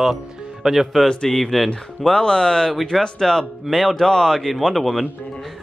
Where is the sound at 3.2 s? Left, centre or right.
Centre.